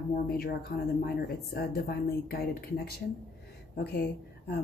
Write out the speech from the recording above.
More major arcana than minor. It's a divinely guided connection. Okay.